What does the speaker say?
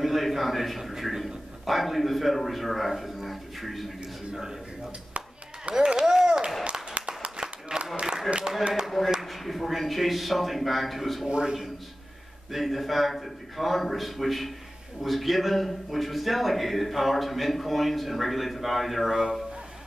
Let me lay a foundation for treason. I believe the Federal Reserve Act is an act of treason against the American people. You know, if we're gonna chase something back to its origins, the fact that the Congress, which was delegated power to mint coins and regulate the value thereof,